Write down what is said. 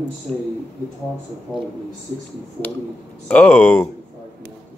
Would say the talks are probably 60-40. Oh. 35 now.